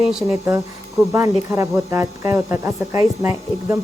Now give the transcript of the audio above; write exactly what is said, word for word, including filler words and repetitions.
Tension येतं, खूप भांडे खराब होतात, काय होतात, असं काहीच नाही एकदम.